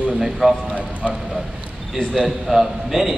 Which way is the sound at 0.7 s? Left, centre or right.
Right.